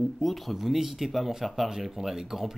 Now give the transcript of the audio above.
Ou autre, vous n'hésitez pas à m'en faire part, j'y répondrai avec grand plaisir.